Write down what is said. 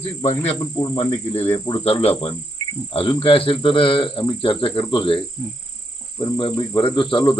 मागणी आपण पूर्ण मान्य केलेली आहे, पुढे चाललो आपण. अजून काय असेल तर आम्ही चर्चा करतोच आहे, पण मग मी बऱ्याच दिवस चाललो होतो.